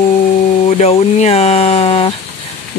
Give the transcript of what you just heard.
Daunnya.